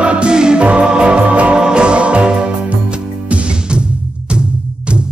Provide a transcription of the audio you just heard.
Tibo.